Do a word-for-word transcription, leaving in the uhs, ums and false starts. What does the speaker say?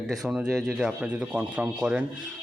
Address অনুযায়ী যদি আপনি যদি কনফার্ম করেন।